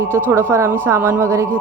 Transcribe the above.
इथं थोडंफार आम्ही सामान वगैरे घेतलं.